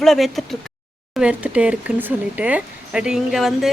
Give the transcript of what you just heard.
இவ்வளோ வேர்த்துட்டே இருக்குன்னு சொல்லிட்டு. பட் இங்கே வந்து.